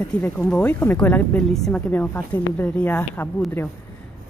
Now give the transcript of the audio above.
Iniziative con voi, come quella bellissima che abbiamo fatto in libreria a Budrio.